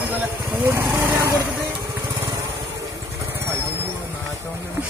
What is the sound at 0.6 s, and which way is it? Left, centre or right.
Speech, right.